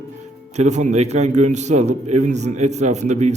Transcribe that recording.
Telefonla ekran görüntüsü alıp evinizin etrafında bilgisayar